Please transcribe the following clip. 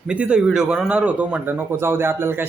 मी तिथं व्हिडिओ बनवणार होतो, म्हटलं नको जाऊ दे, आपल्याला काय.